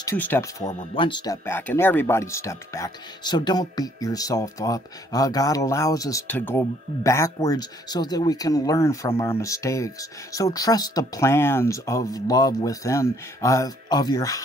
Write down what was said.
Two steps forward, one step back, and everybody steps back. So don't beat yourself up. God allows us to go backwards so that we can learn from our mistakes. So trust the plans of love within, of your